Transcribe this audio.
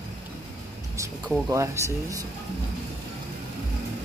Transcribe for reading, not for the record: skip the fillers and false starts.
Some cool glasses.